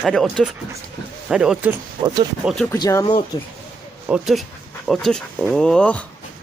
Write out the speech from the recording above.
Hadi otur. Hadi otur. Otur. Otur kucağıma otur. Otur. Otur. Oh.